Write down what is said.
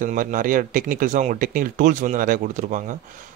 இந்த மாதிரி நிறைய டெக்னிக்கல்ஸாக உங்களுக்கு டெக்னிக்கல் டூல்ஸ் வந்து நிறையா கொடுத்துருப்பாங்க.